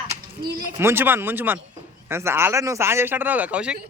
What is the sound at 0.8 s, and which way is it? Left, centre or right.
Speech, centre.